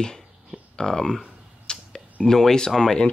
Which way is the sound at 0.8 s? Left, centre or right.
Centre.